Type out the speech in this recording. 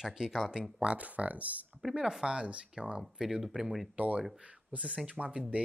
Enxaqueca ela tem quatro fases. A primeira fase, que é um período premonitório, você sente uma avidez.